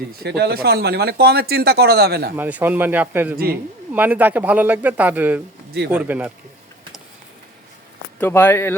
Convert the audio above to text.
সেটা হলো সম্মানী, মানে কমের চিন্তা করা যাবে না। মানে সম্মানে আপনার মানে যাকে ভালো লাগবে তার করবেন আর কি। তো ভাই।